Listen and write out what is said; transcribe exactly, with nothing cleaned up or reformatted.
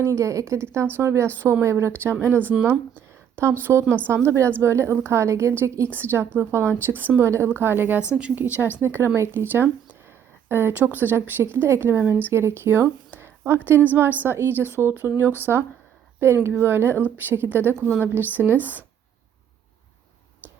Vanilya ekledikten sonra biraz soğumaya bırakacağım. En azından tam soğutmasam da biraz böyle ılık hale gelecek. İlk sıcaklığı falan çıksın, böyle ılık hale gelsin. Çünkü içerisine krema ekleyeceğim. Ee, çok sıcak bir şekilde eklememeniz gerekiyor. Vaktiniz varsa iyice soğutun, yoksa benim gibi böyle ılık bir şekilde de kullanabilirsiniz.